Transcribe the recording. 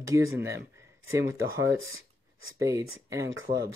Gears in them. Same with the hearts, spades, and clubs.